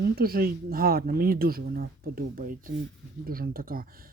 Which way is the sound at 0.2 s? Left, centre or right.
Right.